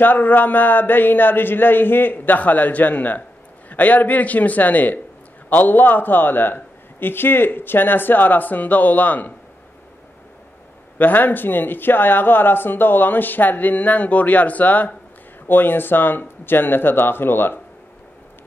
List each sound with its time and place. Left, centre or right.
0.0 s a man's voice: left
11.0 s speech: left